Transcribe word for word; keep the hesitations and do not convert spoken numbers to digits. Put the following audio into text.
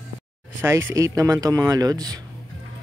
Size eight naman to mga lods.